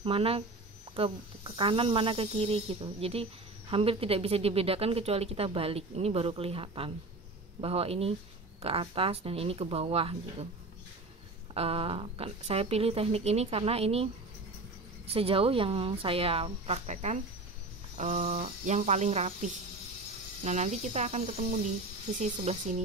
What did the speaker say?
Mana ke kanan, mana ke kiri gitu. Jadi hampir tidak bisa dibedakan kecuali kita balik. Ini baru kelihatan bahwa ini ke atas dan ini ke bawah gitu. Saya pilih teknik ini karena ini sejauh yang saya praktekkan yang paling rapih. Nah, nanti kita akan ketemu di sisi sebelah sini.